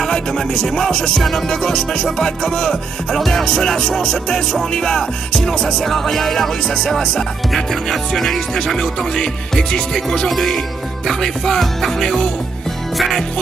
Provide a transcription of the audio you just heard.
Arrête de m'amuser. Moi, je suis un homme de gauche, mais je veux pas être comme eux. Alors derrière cela, soit on se tait, soit on y va. Sinon, ça sert à rien et la rue, ça sert à ça. L'internationalisme n'a jamais autant existé qu'aujourd'hui. Parlez fort, parlez haut. Faites.